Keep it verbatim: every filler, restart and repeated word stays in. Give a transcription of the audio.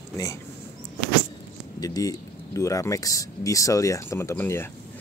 Nih, jadi Duramax diesel ya teman-teman ya.